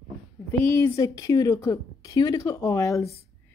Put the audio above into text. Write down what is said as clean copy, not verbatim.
These cuticle oils.